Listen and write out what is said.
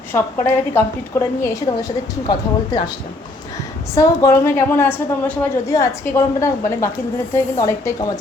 সব কটাই আর কি কমপ্লিট করে নিয়ে এসে তোমাদের সাথে একটু কথা বলতে আসলাম। সো গরমে কেমন আছো তোমরা সবাই? যদিও আজকে গরমটা না মানে বাকি দুদিনের থেকে কিন্তু অনেকটাই কম আছে।